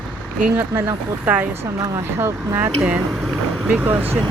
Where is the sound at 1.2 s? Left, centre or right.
Right.